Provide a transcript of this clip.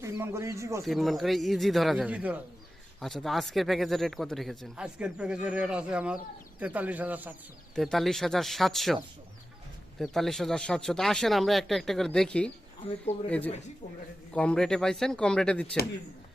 3 মন করে ইজি গোস্ত। 3 মন করে ইজি ধরা যাবে। ইজি ধরা যাবে। আচ্ছা, তো আজকের প্যাকেজের রেট কত রেখেছেন? আজকের প্যাকেজের রেট আছে আমার 43,700। 43,700, 43,700। তো আসেন, আমরা একটা একটা করে দেখি। আমি কম রেটে পাইছি, কম রেটে দিই। কম রেটে পাইছেন, কম রেটে দিচ্ছেন।